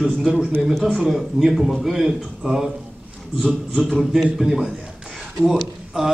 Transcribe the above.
Железнодорожная метафора не помогает, а затрудняет понимание. Вот.